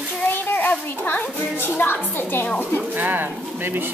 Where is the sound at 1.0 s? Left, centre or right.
Left.